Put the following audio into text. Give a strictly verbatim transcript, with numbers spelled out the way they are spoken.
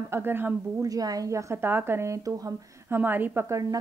अगर हम भूल जाएं या ख़ता करें तो हम हमारी पकड़ न।